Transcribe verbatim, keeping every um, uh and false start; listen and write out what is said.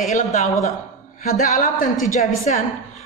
Ila daawada haddaa alaabtan tijaabisaan.